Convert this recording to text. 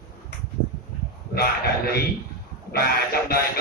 Loại đại lý. Và trong đây.